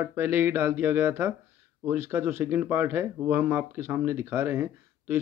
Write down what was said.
पहले ही डाल दिया गया था और इसका जो सेकंड पार्ट है वो हम आपके सामने दिखा रहे हैं। तो।